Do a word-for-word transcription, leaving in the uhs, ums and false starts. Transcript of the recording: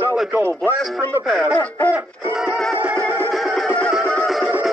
Solid Gold Blast from the Past.